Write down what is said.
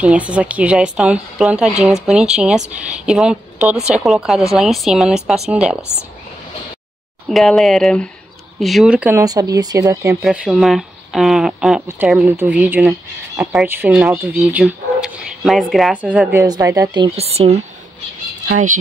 Essas aqui já estão plantadinhas, bonitinhas, e vão todas ser colocadas lá em cima, no espacinho delas. Galera, juro que eu não sabia se ia dar tempo pra filmar o término do vídeo, né? A parte final do vídeo. Mas graças a Deus vai dar tempo sim. Ai, gente.